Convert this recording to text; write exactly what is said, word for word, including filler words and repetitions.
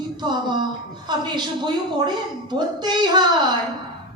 বাবা, আপনি এসব বইও পড়েন? পড়তেই হয়।